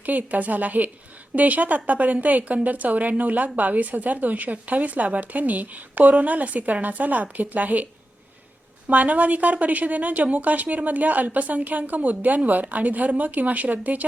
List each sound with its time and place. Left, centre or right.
0.0 s speech: right
8.9 s speech: right